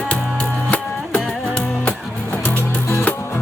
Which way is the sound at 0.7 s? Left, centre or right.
Left.